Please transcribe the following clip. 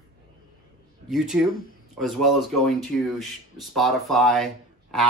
YouTube, as well as going to Spotify,